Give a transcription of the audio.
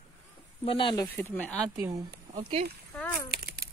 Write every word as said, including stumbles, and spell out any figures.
बना लो, फिर मैं आती हूँ। ओके। हाँ।